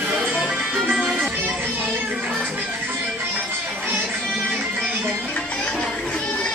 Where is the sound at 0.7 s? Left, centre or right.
Centre.